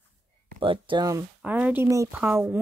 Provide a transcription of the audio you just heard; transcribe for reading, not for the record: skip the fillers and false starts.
But I already made part